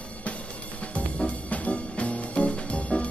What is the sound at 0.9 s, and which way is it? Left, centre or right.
Music, left.